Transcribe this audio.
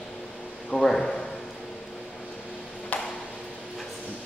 Go right.